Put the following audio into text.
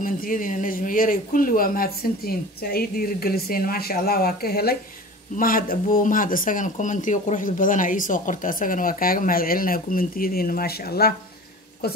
Commentiyadiina Najmi Yaray kulli waa mahadsantihiin saa ii dhiirigeliseen, maasha Allah, waa ka helay. Mahad aboo Mahad isagana commentiga quruxda badana iisoo qorta, isagana waa kaaga mahad celinaya commentiyadiina, maasha Allah.